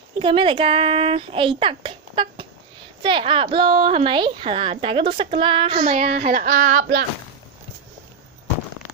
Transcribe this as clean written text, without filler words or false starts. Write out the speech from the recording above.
呢個咩嚟㗎？A duck duck，即係鴨咯，係咪？係啦，大家都識㗎啦，係咪啊？係啦，鴨啦。